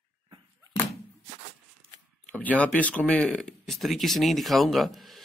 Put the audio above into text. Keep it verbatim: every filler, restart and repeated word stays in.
अब यहाँ पे इसको मैं इस तरीके से नहीं दिखाऊंगा।